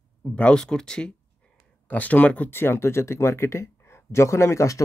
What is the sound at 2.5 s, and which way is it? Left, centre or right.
Speech, left.